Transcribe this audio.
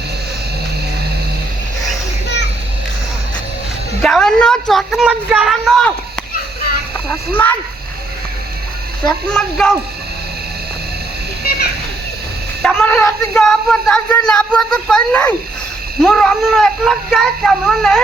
ગાવાનો ચોકમાં જ ગાવાનો, ચોકમાં જ, ચોકમાં જ ગાઉં. તમારે રાતે જવાબ બતાવજો, ના આપવો તો કોઈ નહીં. હું રામનો એકલો જ ગાય, કામનો નહીં.